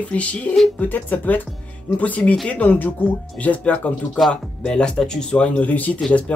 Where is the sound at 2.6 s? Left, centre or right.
Left.